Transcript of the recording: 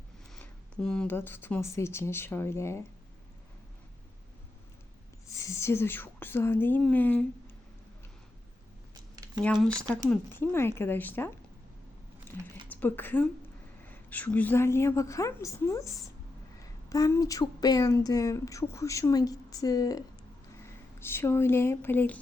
Bunun da tutması için şöyle. Sizce de çok güzel değil mi? Yanlış takmadı değil mi arkadaşlar? Evet, bakın. Şu güzelliğe bakar mısınız? Ben mi çok beğendim? Çok hoşuma gitti. Şöyle palet.